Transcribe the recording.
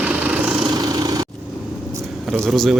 Розгрузили.